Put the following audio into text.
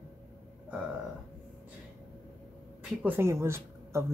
People think it was of